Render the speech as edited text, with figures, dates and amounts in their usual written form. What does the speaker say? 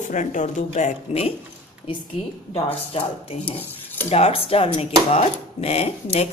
Front और दो back में इसकी डार्ट्स डालते हैं। डार्ट्स डालने के बाद मैं नेक्स्ट।